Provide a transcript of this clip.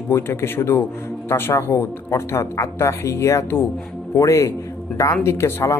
বৈঠকে শুধু তাশাহুদ অর্থাৎ আত্তাহিয়াতু পড়ে ডান দিকে সালাম।